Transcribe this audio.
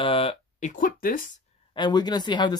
equip this, and we're gonna see how this